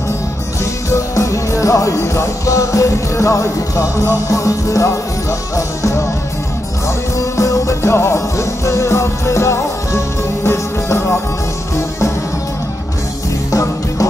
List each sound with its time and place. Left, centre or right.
0.8 s music: left
7.2 s music: left
13.5 s music: left